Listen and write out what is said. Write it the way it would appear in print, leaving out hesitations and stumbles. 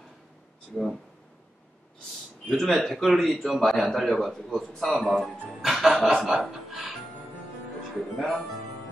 지금 요즘에 댓글이 좀 많이 안 달려가지고 속상한 마음이 좀 많습니다. 보시게 되면.